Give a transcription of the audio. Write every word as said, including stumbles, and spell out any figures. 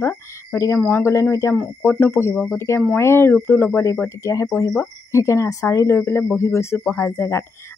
গতিকে মই গ'লেনো এতিয়া ক'তনো পঢ়িব? গতিকে ময়ে ৰূপটো ল'ব লাগিব, তেতিয়াহে পঢ়িব। সেইকাৰণে আচাৰি লৈ পেলাই বহি গৈছোঁ পঢ়াৰ জেগাত।